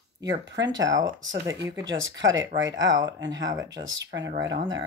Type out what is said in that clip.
your printout so that you could just cut it right out and have it just printed right on there.